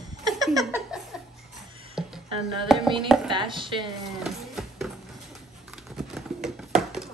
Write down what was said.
Another mini fashion.